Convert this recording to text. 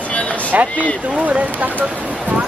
É pintura, ele tá todo pintado.